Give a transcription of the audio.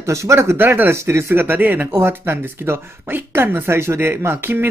しばらくダラダラしてる姿でなんか終わってたんですけど、まあ、一巻の最初で、まあ、金メ